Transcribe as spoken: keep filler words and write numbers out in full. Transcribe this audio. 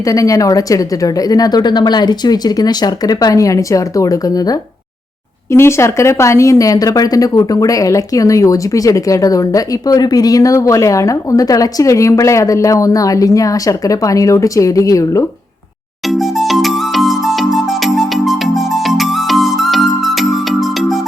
തന്നെ ഞാൻ ഉടച്ചെടുത്തിട്ടുണ്ട്. ഇതിനകത്തോട്ട് നമ്മൾ അരിച്ചു വെച്ചിരിക്കുന്ന ശർക്കര പാനിയാണ് ചേർത്ത് കൊടുക്കുന്നത്. ഇനി ഈ ശർക്കര പാനിയും നേന്ത്രപ്പഴത്തിന്റെ കൂട്ടും കൂടെ ഇളക്കി ഒന്ന് യോജിപ്പിച്ചെടുക്കേണ്ടതുണ്ട്. ഇപ്പോൾ ഒരു പിരിയുന്നത് പോലെയാണ്. ഒന്ന് തിളച്ച് കഴിയുമ്പോഴേ അതെല്ലാം ഒന്ന് അലിഞ്ഞ് ആ ശർക്കര പാനിയിലോട്ട് ചേരുകയുള്ളൂ.